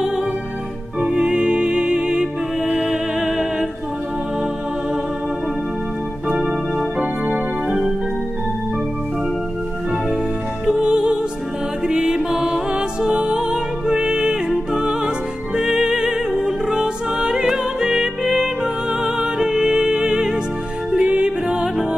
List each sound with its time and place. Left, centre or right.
0.9 s music: centre
10.6 s music: centre